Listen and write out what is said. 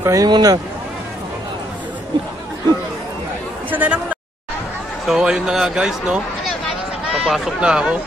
Kain muna. Isa na lang. So ayun na nga guys, no? Papasok na ako.